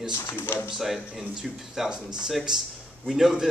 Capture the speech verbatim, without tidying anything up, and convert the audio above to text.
Institute website in two thousand six. We know this.